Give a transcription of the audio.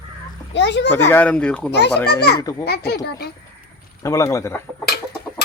പ്രതികാരം തീർക്കും പറയുക. എനിക്കിട്ട് കൊത്തും. വെള്ളം കളച്ചേരാ.